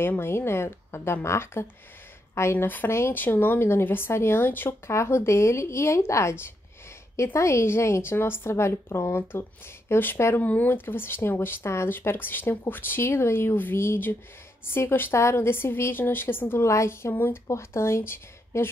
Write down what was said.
Aí, né, da marca, aí na frente, o nome do aniversariante, o carro dele e a idade. E tá aí, gente, o nosso trabalho pronto. Eu espero muito que vocês tenham gostado, espero que vocês tenham curtido aí o vídeo. Se gostaram desse vídeo, não esqueçam do like, que é muito importante. Me